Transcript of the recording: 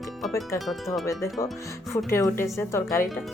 অপেক্ষা করতে হবে। দেখো ফুটে উঠেছে তরকারিটা।